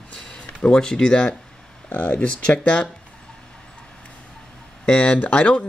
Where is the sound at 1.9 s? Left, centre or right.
Left.